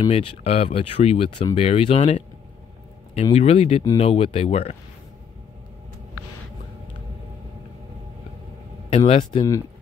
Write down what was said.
Image of a tree with some berries on it, and we really didn't know what they were. In less than